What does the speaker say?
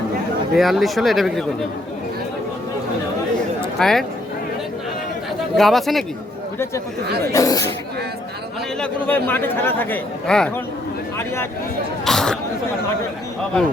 42 হলে এটা বিক্রি করবেন। হ্যাঁ, গাব আছে নাকি? ওইটা চেক করতেছি ভাই। মানে এলা কোনো ভাই মাঠে ছাড়া থাকে। হ্যাঁ। এখন আড়িয়া কি মাঠে কি।